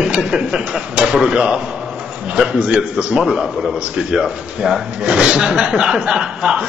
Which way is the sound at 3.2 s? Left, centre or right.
Centre.